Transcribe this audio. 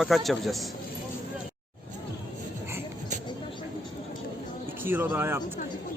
Kaç yapacağız? 2 euro daha yaptık.